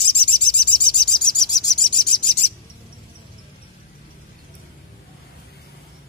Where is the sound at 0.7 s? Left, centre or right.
Centre.